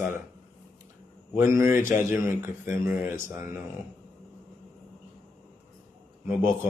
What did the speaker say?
When mi reach a Jimmy Cliff dem rehearsal now, mi buck